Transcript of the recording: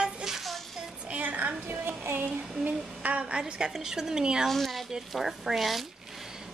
It's Constance, and I'm doing a I just got finished with a mini album that I did for a friend.